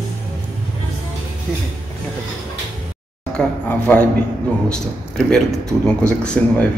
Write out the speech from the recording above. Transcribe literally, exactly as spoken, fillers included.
A vibe do hostel. Primeiro de tudo, uma coisa que você não vai ver.